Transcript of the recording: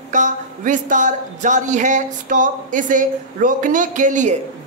का विस्तार जारी है। स्टॉप। इसे रोकने के लिए।